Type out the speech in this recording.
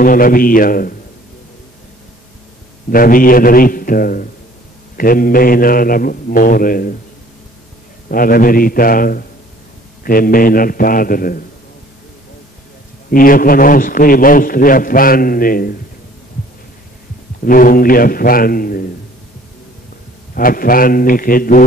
La via dritta che mena all'amore, alla verità che mena al Padre. Io conosco i vostri affanni, lunghi affanni, affanni che durano.